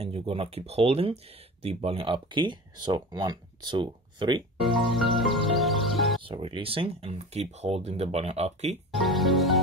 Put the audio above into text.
And you're gonna keep holding the volume up key. So 1, 2, 3. So releasing and keep holding the volume up key.